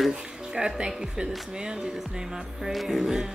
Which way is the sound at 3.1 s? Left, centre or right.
Centre.